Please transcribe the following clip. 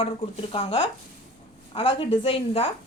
Border கொடுத்துருக்காங்க. அழகு design தான்.